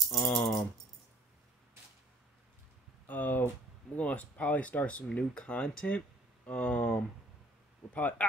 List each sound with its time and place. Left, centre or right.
0.2 s keys jangling: centre
3.1 s a sound: left
3.9 s speech: left